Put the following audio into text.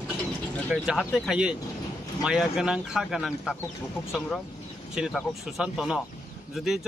Hwnkhe jahate khaiwi maya gwnang kha gwnang takhuk bukhuk songrok chini takhuk Susanto no jodi.